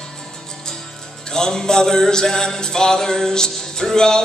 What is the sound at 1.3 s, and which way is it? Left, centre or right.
Music, centre.